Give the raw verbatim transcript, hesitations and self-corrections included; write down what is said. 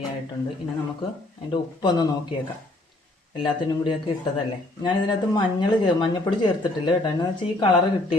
ആയിട്ടുണ്ട്. ഇനി നമുക്ക് അതിന്റെ ഉപ്പൊന്ന് നോക്കിയേക്കാം. എല്ലാത്തിനും കൂടിയൊക്കെ ഇട്ടതല്ലേ. ഞാനിതിനകത്ത് മഞ്ഞൾ മഞ്ഞപ്പൊടി ചേർത്തിട്ടില്ല കേട്ടോ. എന്നാ വെച്ചാൽ ഈ കളറ് കിട്ടി.